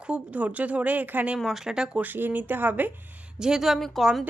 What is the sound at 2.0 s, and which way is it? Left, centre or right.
Speech, right.